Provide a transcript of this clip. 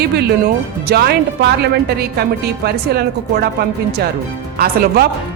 ఈ బిల్లును joint parliamentary committee పరిశీలనకు కూడా పంపించారు. అసలు వక్ఫ్